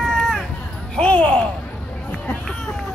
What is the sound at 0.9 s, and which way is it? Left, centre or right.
Music, centre.